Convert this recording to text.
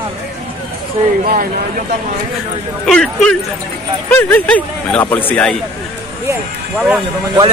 Sí, vaina, ellos están ahí. Uy, uy, uy, uy, uy. Mira la policía ahí. ¿Cuál?